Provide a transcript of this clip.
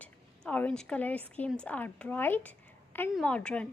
Orange color schemes are bright and modern.